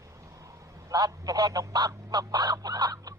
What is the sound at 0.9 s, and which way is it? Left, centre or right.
Goose, right.